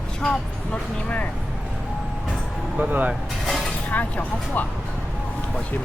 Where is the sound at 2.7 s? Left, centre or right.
Right.